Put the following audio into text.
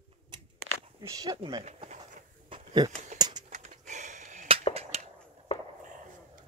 You're shitting me. Here.